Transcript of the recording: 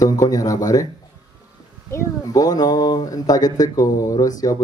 Nkonyara bare. Mbono ntagete korosia.